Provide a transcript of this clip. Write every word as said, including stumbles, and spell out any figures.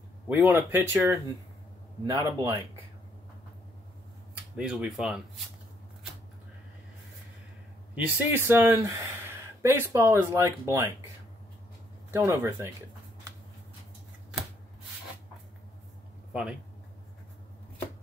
We want a pitcher, not a blank. These will be fun. You see, son, baseball is like blank. Don't overthink it. Funny.